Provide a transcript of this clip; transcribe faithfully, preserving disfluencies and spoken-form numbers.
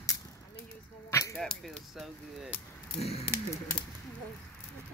I knew you was gonna want your drink. That feels so good.